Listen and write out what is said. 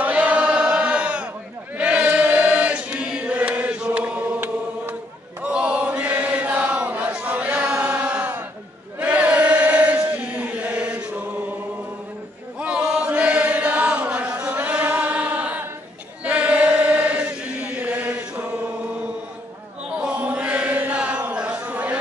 Rien. Les gilets jaunes, on est là, on lâche rien. Les gilets jaunes, on est là, on lâche rien. Les gilets jaunes, on est là, on lâche rien.